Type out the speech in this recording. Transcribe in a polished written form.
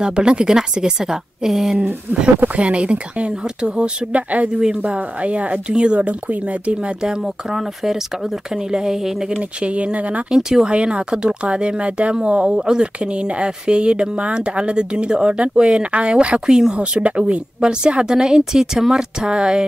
Bal dhanka ganacsiga isaga muxuu ku keenay idinka? Horta hoosu dhac aada weyn baa ayaa adduunyadoo dhan ku yimaaday, maadaama coronaviruska cudurkan Ilaahay inaga najeeyay, innagana intii uu hayanaha ka dulqaaday, maadaama uu cudurkani ina aafeeyey dhammaan dacalada dunida oo dhan, waxaa ku yimi hoosu dhac weyn. Balse haddana intii tamarta.